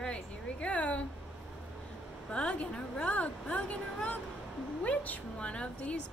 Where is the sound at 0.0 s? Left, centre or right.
Left.